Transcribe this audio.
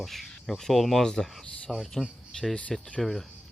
Yoksa olmazdı. Sakin şey hissettiriyor bile.